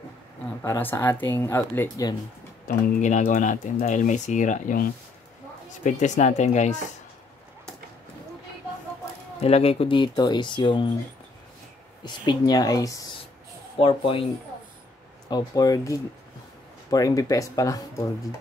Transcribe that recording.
Para sa ating outlet yun. Itong ginagawa natin dahil may sira yung speed test natin, guys. Nilagay ko dito is yung speed niya is 4 gig, 4 Mbps pala, 4 gig.